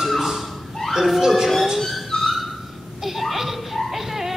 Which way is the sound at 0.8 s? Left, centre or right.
Centre.